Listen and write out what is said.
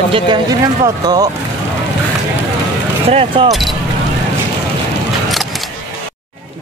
Pencet yang kiri kan foto. Sret, sok.